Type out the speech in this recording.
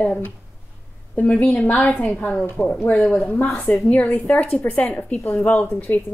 The Marine and Maritime Panel report, where there was a massive, nearly 30% of people involved in creating